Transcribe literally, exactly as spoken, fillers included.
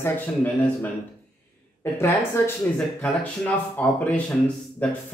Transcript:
Transaction management. A transaction is a collection of operations that